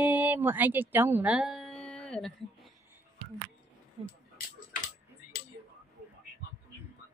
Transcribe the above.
Muaj aib coob coob na.